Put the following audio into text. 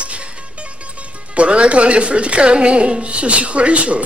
Μπορώ να κάνω διαφορετικά να μην σε συγχωρήσω.